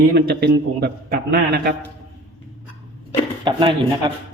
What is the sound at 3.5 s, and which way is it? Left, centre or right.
Speech, centre.